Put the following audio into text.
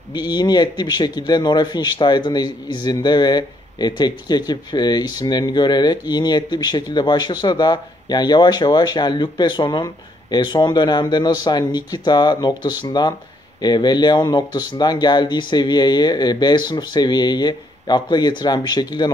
Bir iyi niyetli bir şekilde Nora Fingscheidt'ın izinde ve teknik ekip isimlerini görerek iyi niyetli bir şekilde başlasa da yani yavaş yavaş yani Luc Besson'un son dönemde nasıl hani Nikita noktasından ve Leon noktasından geldiği seviyeyi, B sınıf seviyeyi akla getiren bir şekilde.